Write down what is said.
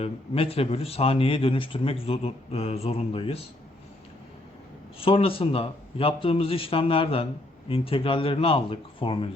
Metre bölü saniyeye dönüştürmek zorundayız. Sonrasında yaptığımız işlemlerden integrallerini aldık formülden.